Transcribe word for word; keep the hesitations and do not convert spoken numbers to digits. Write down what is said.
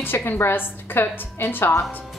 Chicken breast cooked and chopped.